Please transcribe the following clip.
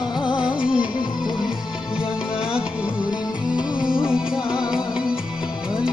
Pun yang aku rindukan.